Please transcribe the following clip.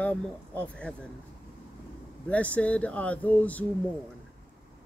Of heaven. Blessed are those who mourn.